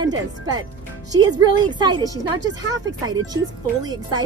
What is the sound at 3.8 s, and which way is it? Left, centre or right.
Speech, centre.